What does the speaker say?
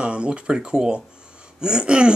Looks pretty cool.